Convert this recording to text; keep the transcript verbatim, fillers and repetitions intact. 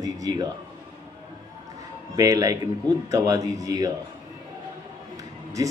दीजिएगा, bell icon को दबा दीजिएगा। जिस।